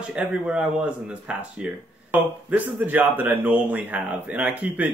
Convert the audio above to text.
Everywhere I was in this past year. So this is the job that I normally have, and I keep it